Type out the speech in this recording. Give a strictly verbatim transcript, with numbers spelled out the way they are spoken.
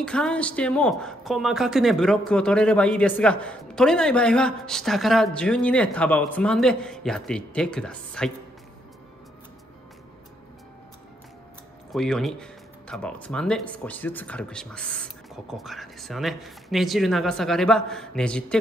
関しても細かくねブロックを取れればいいですが、取れない場合は下から順にね束をつまんでやっていってください。こういうように束をつまんで少しずつ軽くします。ここからですよね。ねじる長さがあればねじって。